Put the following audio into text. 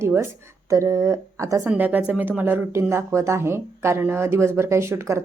दिवस. तर आता संध्याकाळचं मी तुम्हाला रुटीन दाखवत आहे, कारण दिवसभर काही शूट करता.